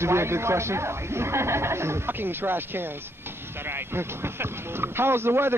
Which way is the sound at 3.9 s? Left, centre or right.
Right.